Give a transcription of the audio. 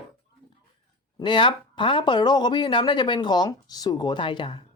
นี่ครับพระเปิดโลกครับพี่นะน่าจะเป็นของสุโขทัยจ้า